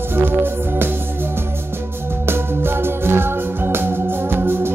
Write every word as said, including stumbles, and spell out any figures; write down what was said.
Towards this day, got it all.